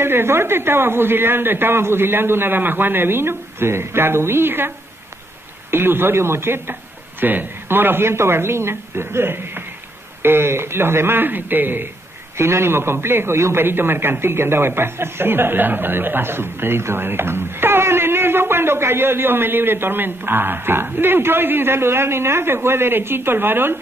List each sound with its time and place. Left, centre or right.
0.0 s a man's voice: right
12.4 s a man's voice: right